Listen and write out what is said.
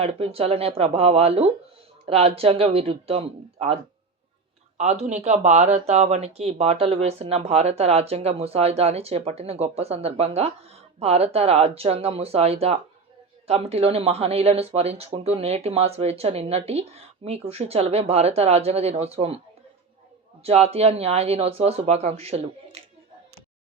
నడిపించాలనే ప్రభావాలు రాజ్యాంగ విరుద్ధం. ఆధునిక భారతావనికి బాటలు వేసిన భారత రాజ్యాంగ ముసాయిదాని చేపట్టిన గొప్ప సందర్భంగా భారత రాజ్యాంగ ముసాయిదా కమిటీలోని మహనీయులను స్మరించుకుంటూ నేటి మా స్వేచ్ఛ నిన్నటి మీ కృషి చలవే భారత రాజ్యాంగ దినోత్సవం, జాతీయ న్యాయ దినోత్సవ శుభాకాంక్షలు.